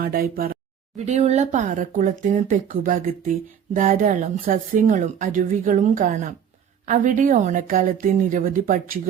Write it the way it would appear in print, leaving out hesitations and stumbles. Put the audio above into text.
മാടായിപ്പാറ. ഇവിടെയുള്ള പാറക്കുളത്തിന് തെക്കുഭാഗത്ത് ധാരാളം സസ്യങ്ങളും അരുവികളും കാണാം. അവിടെ ഓണക്കാലത്ത് നിരവധി പക്ഷികൾ.